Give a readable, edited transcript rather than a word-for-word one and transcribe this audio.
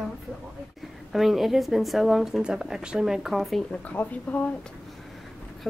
I mean, it has been so long since I've actually made coffee in a coffee pot.